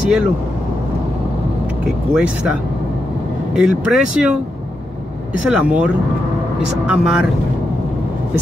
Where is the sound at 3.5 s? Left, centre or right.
Centre.